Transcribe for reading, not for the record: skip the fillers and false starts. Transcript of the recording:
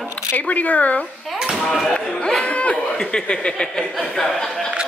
Hey, pretty girl. Hey.